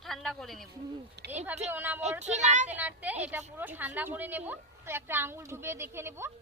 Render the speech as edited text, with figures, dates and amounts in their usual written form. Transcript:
ঠান্ডা করে নেব। এইভাবে অনবরত নাড়তে নাড়তে এটা পুরো ঠান্ডা করে নেব। তো একটা আঙুল ডুবিয়ে দেখে নেব।